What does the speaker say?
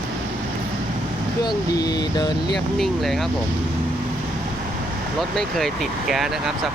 เครื่องดีเดินเรียบนิ่งเลยครับผม รถไม่เคยติดแก๊สนะครับ